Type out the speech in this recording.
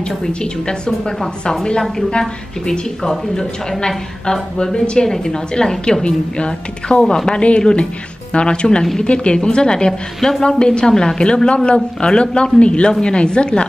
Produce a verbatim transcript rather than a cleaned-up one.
Cho quý chị chúng ta xung quanh khoảng sáu mươi lăm ki lô gam thì quý chị có thể lựa chọn em này. À, với bên trên này thì nó sẽ là cái kiểu hình uh, khâu vào ba D luôn này. Nó nói chung là những cái thiết kế cũng rất là đẹp. Lớp lót bên trong là cái lớp lót lông, lớp lót nỉ lông như này rất là